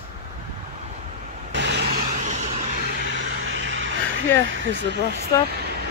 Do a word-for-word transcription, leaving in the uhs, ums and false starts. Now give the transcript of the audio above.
Yeah, here's the bus stop.